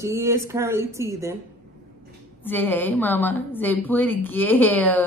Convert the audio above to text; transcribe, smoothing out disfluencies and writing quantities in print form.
She is currently teething. Say hey, mama. Say pretty girl.